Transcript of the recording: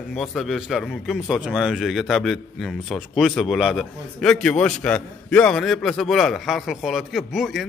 Moslab berishlari mumkin. Misol uchun, mana bu joyga tablet, misol uchun, qo'ysa bo'ladi yoki boshqa yog'ini eplasa bo'ladi har xil holatga. Bu endi.